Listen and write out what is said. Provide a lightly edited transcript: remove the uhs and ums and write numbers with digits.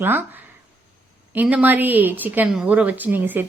இந்த மாதிரி சிக்கன் ஊற வச்சு நீங்கள் சேர்த்து.